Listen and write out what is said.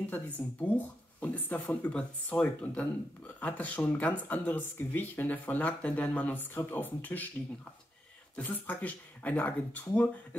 Hinter diesem Buch und ist davon überzeugt. Und dann hat das schon ein ganz anderes Gewicht, wenn der Verlag dann dein Manuskript auf dem Tisch liegen hat. Das ist praktisch eine Agentur.